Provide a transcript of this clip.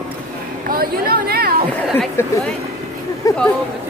Oh, you know now. What? Cold.